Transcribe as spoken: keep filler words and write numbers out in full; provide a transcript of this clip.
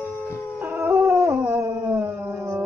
(no speech)